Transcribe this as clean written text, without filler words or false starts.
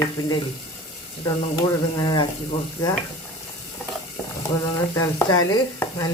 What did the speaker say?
വേപ്പിന്റെ ഇല ഇതൊന്നും കൂടെ ഇതിങ്ങനെ ആക്കി കൊടുക്കുക. അപ്പോൾ ഇതൊന്ന് തിളച്ചാൽ നല്ല.